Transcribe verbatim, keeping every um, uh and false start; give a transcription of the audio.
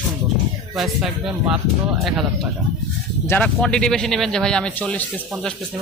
সুন্দর, প্রাইস থাকবে মাত্র এক হাজার টাকা। যারা কোয়ান্টিটি বেশি নেবেন যে ভাই আমি চল্লিশ পিস, পঞ্চাশ পিস নেব।